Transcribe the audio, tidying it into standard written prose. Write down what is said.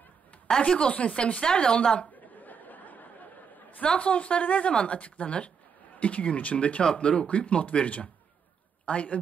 Erkek olsun istemişler de ondan. Sınav sonuçları ne zaman açıklanır? 2 gün içinde kağıtları okuyup not vereceğim. Ay.